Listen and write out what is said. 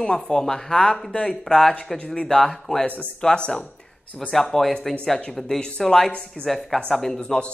Uma forma rápida e prática de lidar com essa situação. Se você apoia esta iniciativa, deixe o seu like. Se quiser ficar sabendo dos nossos